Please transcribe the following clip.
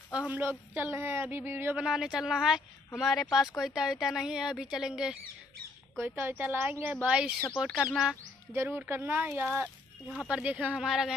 और हम लोग चल रहे हैं अभी वीडियो बनाने चलना है। हमारे पास कोई वोइता नहीं है, अभी चलेंगे कोयता वोइता लाएंगे। भाई सपोर्ट करना ज़रूर करना। या यहाँ पर देखना हमारा।